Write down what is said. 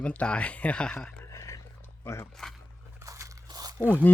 มันตาย ไปครับ โอ้ นี่